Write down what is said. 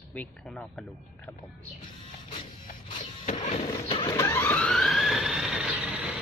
วิ่งข้างนอกกันดูครับผม